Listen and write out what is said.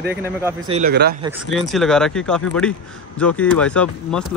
देखने में काफ़ी सही लग रहा है। एक स्क्रीन सी लगा रखी है काफ़ी बड़ी, जो कि भाई साहब मस्त।